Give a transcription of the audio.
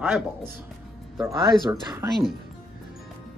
Eyeballs. Their eyes are tiny.